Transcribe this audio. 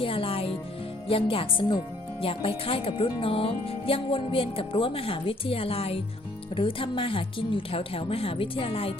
ยาลัย ยังอยากสนุก อยากไปค่ายกับรุ่นน้อง ยังวนเวียนกับรั้วมหาวิทยาลัย หรือทำมาหากินอยู่แถวแถวมหาวิทยาลัย